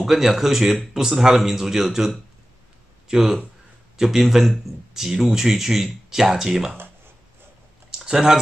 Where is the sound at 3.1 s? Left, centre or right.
Centre.